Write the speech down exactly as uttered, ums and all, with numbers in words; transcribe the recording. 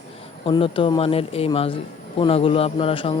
উন্নত মানের এই মাছ পোনাগুলো আপনারা সংগ্রহ।